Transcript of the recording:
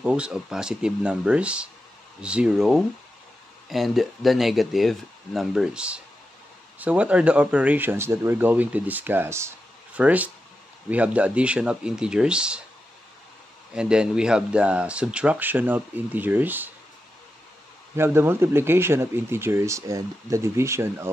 Composed of positive numbers, 0, and the negative numbers. So what are the operations that we're going to discuss? First, we have the addition of integers, and then we have the subtraction of integers, we have the multiplication of integers, and the division of